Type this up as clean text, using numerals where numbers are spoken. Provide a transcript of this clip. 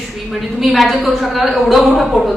म्हणजे तुम्ही इमॅजिन करू शकता, एवढं मोठं पोट होतं.